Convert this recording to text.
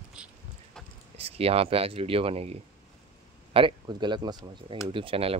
इसकी यहाँ पे आज वीडियो बनेगी। अरे कुछ गलत मत समझिएगा, यूट्यूब चैनल है।